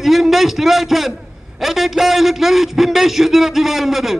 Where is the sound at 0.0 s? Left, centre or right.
Centre.